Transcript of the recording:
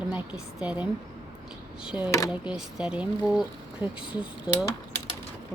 Vermek isterim. Şöyle göstereyim. Bu köksüzdü.